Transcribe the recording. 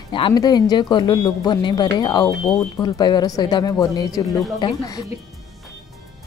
ଆମେ ତ ଏନ୍ଜୟ କଲୁ ଲୁକ୍ ବନେଇବାରେ ଆଉ ବହୁତ ଭଲ ପାଇବାର ସହିତ ଆମେ ବନେଇଛୁ ଲୁକ୍ଟା।